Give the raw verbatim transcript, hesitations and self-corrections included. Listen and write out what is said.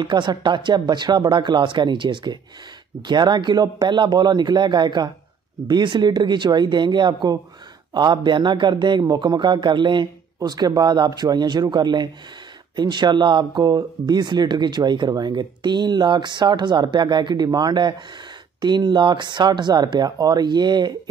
हल्का सा टच है, बछड़ा बड़ा क्लास का नीचे इसके। ग्यारह किलो पहला बोला निकला है गाय का। बीस लीटर की चुवाई देंगे आपको। आप बयाना कर दें, मुकमका कर लें, उसके बाद आप चुवाइयाँ शुरू कर लें। इंशाल्लाह आपको बीस लीटर की चुवाई करवाएंगे। तीन लाख साठ हज़ार रुपया गाय की डिमांड है, तीन लाख साठ हज़ार रुपया। और ये।